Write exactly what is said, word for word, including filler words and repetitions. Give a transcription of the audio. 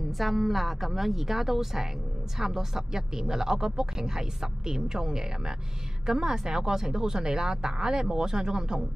針啦，咁樣而家都成差唔多十一點噶啦。我個 booking 係十點鐘嘅咁樣，咁啊成個過程都好順利啦。打咧冇我想象中咁痛。